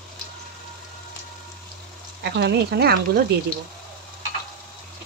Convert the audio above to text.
এখন আমি এখানে আমগুলো দিয়ে দিব।